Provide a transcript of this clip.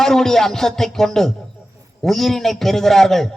யாருடைய அம்சத்தை கொண்டு உயிரினை பெறுகிறார்கள்?